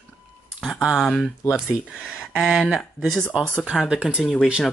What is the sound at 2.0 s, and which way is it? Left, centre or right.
Speech, centre.